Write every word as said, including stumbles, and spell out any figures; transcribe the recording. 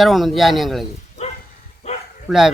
தரணும் இந்த யானை எங்களுக்கு. பிள்ளை.